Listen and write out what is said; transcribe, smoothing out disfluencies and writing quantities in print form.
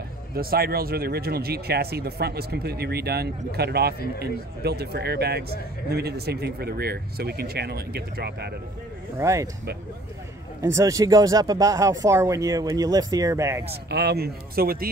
The side rails are the original Jeep chassis. The front was completely redone. We cut it off and built it for airbags. And then we did the same thing for the rear, so we can channel it and get the drop out of it. Right. And so she goes up about how far when you lift the airbags? So with these.